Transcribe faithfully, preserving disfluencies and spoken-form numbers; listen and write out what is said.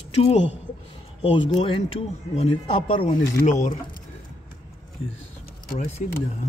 Two holes go into, one is upper, one is lower. Just press it down.